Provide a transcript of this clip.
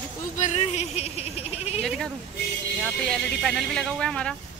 ऊपर ये दिखा दूँ, यहाँ पे LED panel भी लगा हुआ है हमारा।